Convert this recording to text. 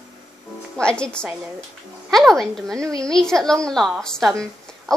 Well, I did say loot. Hello, Enderman. We meet at long last. I